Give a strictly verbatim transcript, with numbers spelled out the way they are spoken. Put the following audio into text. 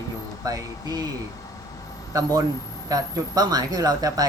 อยู่ไปที่ ตำบลแต่จุดเป้าหมายคือเราจะไป